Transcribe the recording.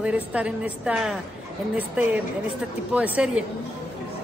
Estar en este tipo de serie.